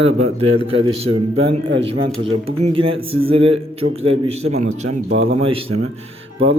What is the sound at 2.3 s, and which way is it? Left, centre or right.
A man's voice, right.